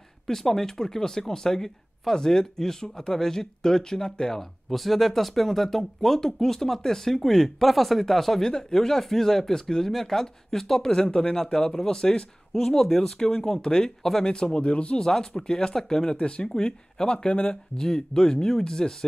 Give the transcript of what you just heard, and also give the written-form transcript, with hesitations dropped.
Principalmente porque você consegue fazer isso através de touch na tela. Você já deve estar se perguntando então quanto custa uma T5i? Para facilitar a sua vida, eu já fiz aí a pesquisa de mercado, estou apresentando aí na tela para vocês os modelos que eu encontrei. Obviamente são modelos usados, porque esta câmera T5i é uma câmera de 2016.